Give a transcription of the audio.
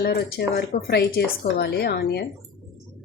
Colour వచ్చే వరకు fry చేసుకోవాలి ఆనియన్.